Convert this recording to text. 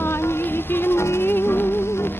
Они.